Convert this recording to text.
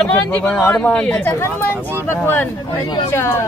हनुमान जी। अच्छा, हनुमान जी भगवान। अच्छा।